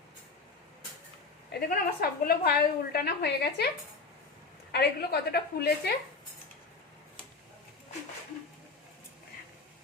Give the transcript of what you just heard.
এই দেখুন আমার সবগুলো উল্টানো হয়ে গেছে, আর এগুলো কতটা ফুলেছে।